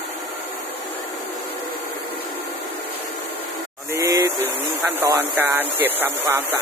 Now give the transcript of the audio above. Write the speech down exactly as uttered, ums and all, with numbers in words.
ตอนนี้ถึงขั้นตอนการเก็บทำความสะ